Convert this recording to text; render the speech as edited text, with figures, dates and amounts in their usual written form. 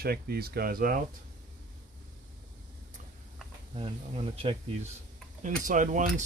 Check these guys out, and I'm going to check these inside ones.